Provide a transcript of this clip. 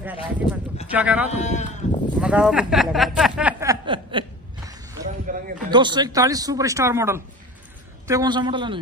क्या कह रहा तू? 241 super star model. तो कौन सा मॉडल है?